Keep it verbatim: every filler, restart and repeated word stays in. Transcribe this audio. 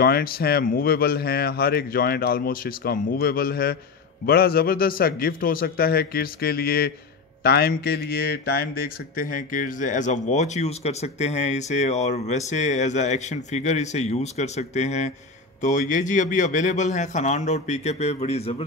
Joints हैं, movable हैं, हर एक जॉइंट ऑलमोस्ट इसका मूवेबल है। बड़ा ज़बरदस्त सा गिफ्ट हो सकता है किड्स के लिए, टाइम के लिए। टाइम देख सकते हैं kids, as a watch use कर सकते हैं इसे और वैसे as a action figure इसे यूज़ कर सकते हैं। तो ये जी अभी अवेलेबल है खनान डॉट पी के पे, बड़ी ज़बरदस्त।